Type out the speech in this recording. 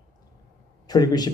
출애굽기.